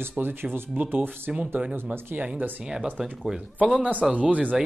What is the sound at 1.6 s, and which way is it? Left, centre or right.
Speech, right.